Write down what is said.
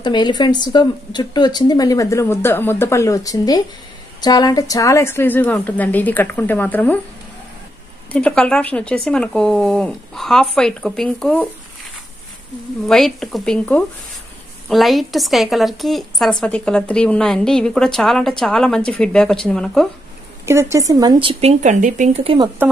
మొత్తం ఎలిఫెంట్స్ తో చుట్టూ వచ్చింది, మళ్ళీ మధ్యలో ముద్ద పళ్ళు వచ్చింది. చాలా అంటే చాలా ఎక్స్క్లూజివ్ గా ఉంటుందండి ఇది కట్టుకుంటే మాత్రము. దీంట్లో కలర్ ఆప్షన్ వచ్చేసి మనకు హాఫ్ వైట్ కు పింక్, వైట్ కు pink, light sky colour కి సరస్వతి కలర్ 3 ఉన్నాయండి. ఇవి కూడా చాలా అంటే చాలా మంచి ఫీడ్బ్యాక్ వచ్చింది మనకు. ఇది వచ్చేసి మంచి పింక్ అండి. పింక్ కి మొత్తం.